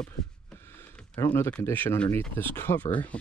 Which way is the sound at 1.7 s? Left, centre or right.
Left.